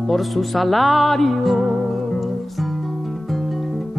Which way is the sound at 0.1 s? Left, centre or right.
Centre.